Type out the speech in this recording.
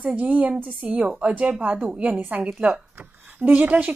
असं जीईएमचे सीईओ अजय भादू यांनी सांगितलं. डिजिटल.